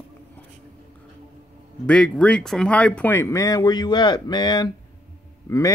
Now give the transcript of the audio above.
Big Reek from High Point, man. Where you at, man?